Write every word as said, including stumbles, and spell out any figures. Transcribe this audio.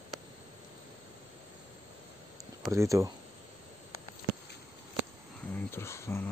Seperti itu. Terus sana.